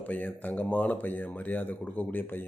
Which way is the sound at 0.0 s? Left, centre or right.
Left.